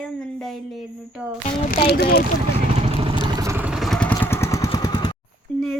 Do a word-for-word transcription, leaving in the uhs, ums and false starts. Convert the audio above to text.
ഒന്നും ഉണ്ടായില്ലായിരുന്നു കേട്ടോ. ഞങ്ങട്ടായി.